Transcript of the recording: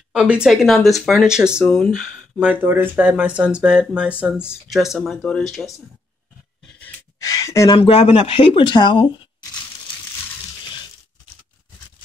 I'll be taking down this furniture soon. My daughter's bed, my son's bed, my son's dresser, my daughter's dresser. And I'm grabbing a paper towel.